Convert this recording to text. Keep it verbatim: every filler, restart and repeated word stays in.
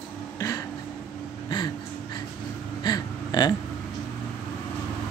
Hah?